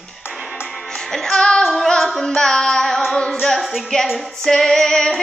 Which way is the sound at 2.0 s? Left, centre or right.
Centre.